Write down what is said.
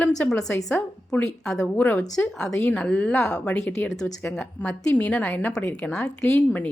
எலுமிச்சம்பழம் சைஸாக புளி அதை ஊற வச்சு அதையும் நல்லா வடிகட்டி எடுத்து வச்சுக்கோங்க. மத்தி மீனை நான் என்ன பண்ணியிருக்கேன்னா க்ளீன் பண்ணி.